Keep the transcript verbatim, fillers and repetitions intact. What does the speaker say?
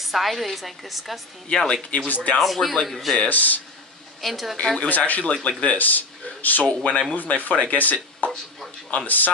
Sideways, like disgusting. Yeah, like it was downward like this. Into the carpet. It, it was actually like, like this. So when I moved my foot, I guess it on the side.